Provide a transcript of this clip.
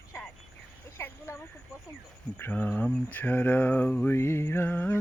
শাক, এই শাকগুলো আমার খুব পছন্দ। গ্রাম ছাড়া ওই।